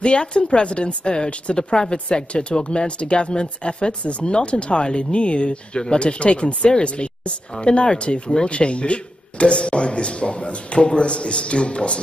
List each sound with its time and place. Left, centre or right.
0.0 s speech: left
1.1 s speech: left
4.0 s speech: left